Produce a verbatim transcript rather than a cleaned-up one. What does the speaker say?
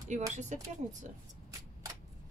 И вашей соперницы.